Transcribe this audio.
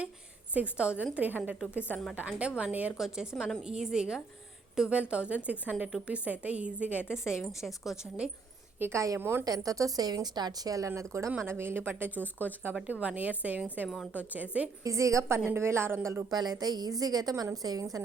6,300 rupees అనమాట. అంటే one ఇయర్కి వచ్చేసి మనం ఈజీగా 12,600 రూపీస్ అయితే ఈజీగా అయితే సేవింగ్స్ చేసుకోవచ్చండి. ఇక అమౌంట్ ఎంతతో సేవింగ్స్ స్టార్ట్ చేయాలన్నది కూడా మన వీలు బట్టే చూసుకోవచ్చు. కాబట్టి one year savings amount వచ్చేసి ఈజీగా 12,600 రూపాయలు అయితే ఈజీగా అయితే మనం సేవింగ్స్.